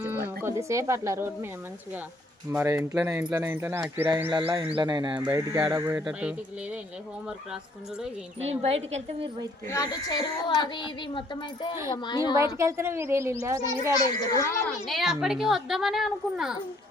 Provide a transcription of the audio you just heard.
కొద్దిసేపు అట్లా రోడ్డు మీద మంచిగా. మరి ఇంట్లోనే ఇంట్లోనే ఇంట్లోనే, ఆ కిరాయి ఇండ్లల్లా ఇంట్లోనైనా బయటికి ఆడబోయేటట్టు. బయటికి లేదు, ఏం లేదు. హోంవర్క్ రాసుకుంటాడు ఇక ఇంట్లో. నేను బయటికి వెళ్తే మీరు బయటికి అటు చెరువు అది ఇది మొత్తం అయితే ఇక మా నేను బయటికి వెళ్తేనే మీరు వెళ్ళి, లేకపోతే మీరు ఆడ వెళ్తారు. నేను అప్పటికే వద్దామని అనుకున్నా.